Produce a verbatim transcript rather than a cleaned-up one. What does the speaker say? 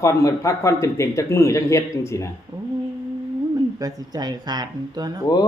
ผ่อนหมดพักผ่อนเต็มๆจักมื้อจังเฮ็ดจังซี่นะ โอ้ยมันก็สิใจขาดนั่นตัวเนาะ โอ้